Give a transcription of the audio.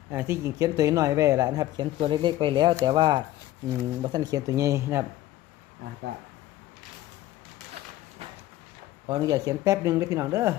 ที่จริงเขียนตัวน้อยไว้แล้วนะครับ เขียนตัวเล็กๆไปแล้ว แต่ว่า บ่ทันเขียนตัวใหญ่นะครับ ก็ ขออนุญาตเขียนแป๊บหนึ่งเด้อพี่น้องเด้อ